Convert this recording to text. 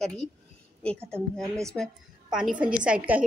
करी, ये ख़त्म हुआ। मैं इसमें पानी फंजीसाइड का ही।